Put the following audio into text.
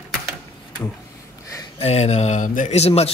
And there isn't much